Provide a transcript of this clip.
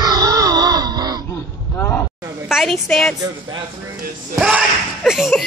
Fighting stance. Go to the bathroom.